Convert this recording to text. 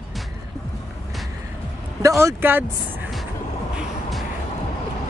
The old cats.